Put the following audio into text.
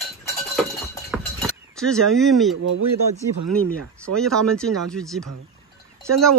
之前玉米我喂到鸡棚里面，所以他们经常去鸡棚。现在我。